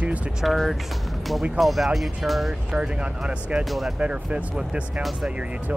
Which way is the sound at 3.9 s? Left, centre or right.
Right.